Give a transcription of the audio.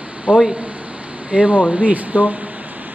Hoy hemos visto